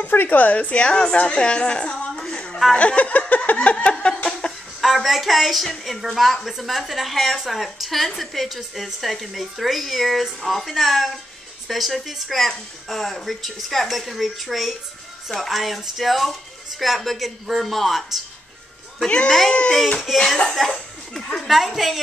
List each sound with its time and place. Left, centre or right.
0.0 s a woman's voice: left; by 2.6 s centre
2.7 s a sound: left
4.2 s chicken: centre
4.5 s a woman's voice: centre
19.0 s a sound: left
20.1 s a woman's voice: centre
21.5 s a woman's voice: centre